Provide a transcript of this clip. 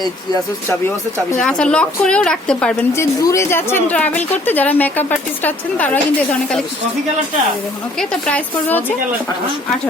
আছে, চাবিও আছে, চাবি। আচ্ছা, লক করেও রাখতে পারবেন। যে দূরে যাচ্ছেন ট্রাভেল করতে, যারা মেকআপ আর্টিস্ট আছেন তারা কিন্তু এই ধরনের কালেকশন দেখুন। ওকে, তো প্রাইস পড়বে হচ্ছে 18।